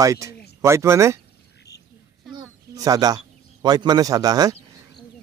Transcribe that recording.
White, white মানে সাদা, white মানে সাদা, হ্যাঁ।